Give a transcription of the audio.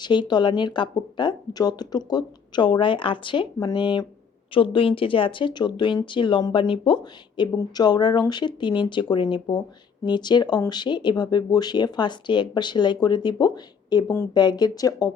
সেই তলানির কাপড়টা যতটুকু চওড়ায় আছে, মানে 14 ইঞ্চি যে আছে, 14 ইঞ্চি লম্বা নিব এবং চওড়ার অংশে 3 ইঞ্চি করে নিব। নিচের অংশে এভাবে বসিয়ে ফার্স্টে একবার সেলাই করে দিব এবং ব্যাগের যে